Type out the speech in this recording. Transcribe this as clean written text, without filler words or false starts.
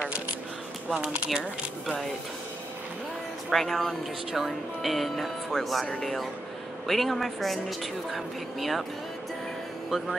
Starbucks while I'm here, but right now I'm just chilling in Fort Lauderdale, waiting on my friend to come pick me up. Looking